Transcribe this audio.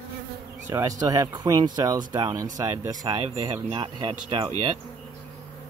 So I still have queen cells down inside this hive. They have not hatched out yet.